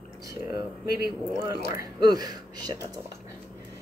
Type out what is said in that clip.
Two, maybe one more. Ooh, shit, that's a lot.